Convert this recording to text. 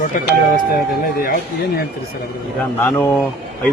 Protocol ವ್ಯವಸ್ಥೆ ಅದೆಲ್ಲ ಇದೆ. ಯಾವ ಏನು ಹೇಳ್ತೀರಿ ಸರ್ ಅದ್ರ? ಈಗ ನಾನು 5